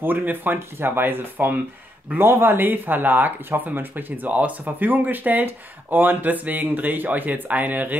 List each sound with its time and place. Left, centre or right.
0.0 s speech: right